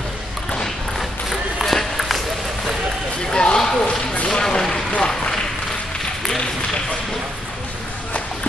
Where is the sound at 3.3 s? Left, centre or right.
Centre.